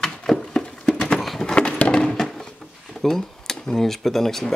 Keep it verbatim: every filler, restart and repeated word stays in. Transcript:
Boom. And you just put that next to the